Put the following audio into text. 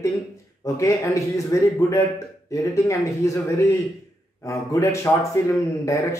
Okay, and he is very good at editing and he is a very good at short film direction.